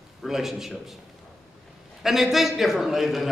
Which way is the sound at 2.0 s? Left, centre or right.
Centre.